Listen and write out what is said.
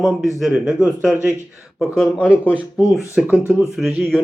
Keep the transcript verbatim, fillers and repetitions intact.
Bizlere ne gösterecek? Bakalım Ali Koç bu sıkıntılı süreci